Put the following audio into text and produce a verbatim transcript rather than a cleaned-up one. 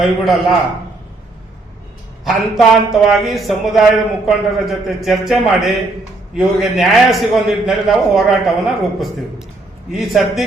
ಕೈಬಿಡಲ್ಲ. ಹಂತ ಹಂತವಾಗಿ ಸಮುದಾಯದ ಮುಖಂಡರ ಜೊತೆ ಚರ್ಚೆ ಮಾಡಿ ಇವ್ರಿಗೆ ನ್ಯಾಯ ಸಿಗೋ ನಿಟ್ಟಿನಲ್ಲಿ ನಾವು ಹೋರಾಟವನ್ನು ರೂಪಿಸ್ತೀವಿ. ಈ ಸದ್ಯಕ್ಕೆ.